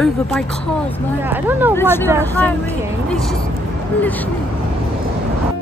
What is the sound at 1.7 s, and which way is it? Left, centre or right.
A woman's voice, centre.